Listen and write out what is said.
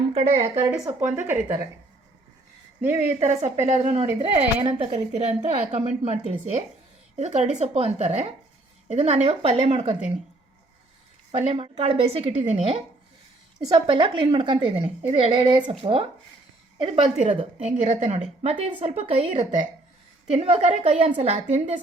ನಮ್ಮ ಕಡೆ ಕರಡಿ ಸೊಪ್ಪು ಅಂತ ಕರೀತಾರೆ. ನೀವು ಈ ಥರ ಸೊಪ್ಪೆಲ್ಲಾದರೂ ನೋಡಿದರೆ ಏನಂತ ಕರಿತೀರಾ ಅಂತ ಕಮೆಂಟ್ ಮಾಡಿ ತಿಳಿಸಿ. ಇದು ಕರಡಿ ಸೊಪ್ಪು ಅಂತಾರೆ. ಇದು ನಾನು ಇವಾಗ ಪಲ್ಯ ಮಾಡ್ಕೊತೀನಿ. ಪಲ್ಯ ಮಾಡಿ ಕಾಳು ಬೇಯಿಸೋಕೆ ಇಟ್ಟಿದ್ದೀನಿ. ಈ ಸೊಪ್ಪೆಲ್ಲ ಕ್ಲೀನ್ ಮಾಡ್ಕೊತಿದ್ದೀನಿ. ಇದು ಎಳೆ ಎಳೆ ಸೊಪ್ಪು. ಇದು ಬಲ್ತಿರೋದು ಹೆಂಗಿರುತ್ತೆ ನೋಡಿ. ಮತ್ತು ಇದು ಸ್ವಲ್ಪ ಕೈ ಇರುತ್ತೆ, ತಿನ್ಬೇಕಾದ್ರೆ ಕೈ ಅನ್ಸಲ್ಲ, ತಿಂದು.